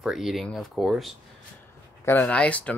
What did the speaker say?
For eating, of course. Got a nice